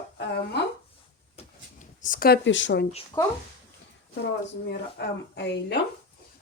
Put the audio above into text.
М з капюшончиком. Розмір ML.